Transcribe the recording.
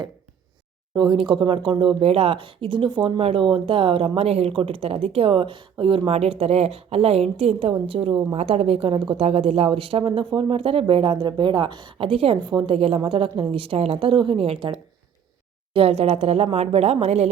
ರೋಹಿಣಿ ಕೋಪ ಮಾಡಿಕೊಂಡು ಬೇಡ ಇದನ್ನು ಫೋನ್ ಮಾಡು ಅಂತ ಅವ್ರ ಅಮ್ಮನೇ ಹೇಳ್ಕೊಟ್ಟಿರ್ತಾರೆ, ಅದಕ್ಕೆ ಇವ್ರು ಮಾಡಿರ್ತಾರೆ. ಅಲ್ಲ ಹೆಂಡ್ತಿ ಅಂತ ಒಂಚೂರು ಮಾತಾಡಬೇಕು ಅನ್ನೋದು ಗೊತ್ತಾಗೋದಿಲ್ಲ, ಅವ್ರು ಇಷ್ಟ ಬಂದಾಗ ಫೋನ್ ಮಾಡ್ತಾರೆ, ಬೇಡ ಅಂದರೆ ಬೇಡ, ಅದಕ್ಕೆ ನಾನು ಫೋನ್ ತೆಗಿಯಲ್ಲ, ಮಾತಾಡೋಕೆ ನನಗೆ ಇಷ್ಟ ಇಲ್ಲ ಅಂತ ರೋಹಿಣಿ ಹೇಳ್ತಾಳೆ. ಹೇಳ್ತಾಳೆ ಆ ಥರ ಎಲ್ಲ ಮಾಡಬೇಡ, ಮನೇಲಿ.